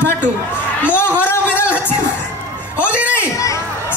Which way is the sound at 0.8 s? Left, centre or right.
Left.